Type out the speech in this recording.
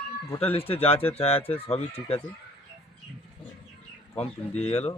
Voter লিস্টে যা আছে তা আছে, সবই ঠিক আছে। ফর্ম দিয়ে গেল।